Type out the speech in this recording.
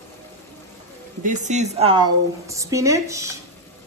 This is our spinach.